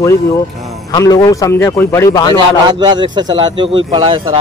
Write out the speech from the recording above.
कोई भी हो, हम लोगों को समझे, कोई बड़ी वाहन वाला। रात रात रिक्शा चलाते हो, कोई पड़ा है शराब।